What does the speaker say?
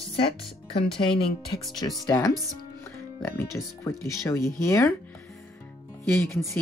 Set containing texture stamps. Let me just quickly show you here. Here you can see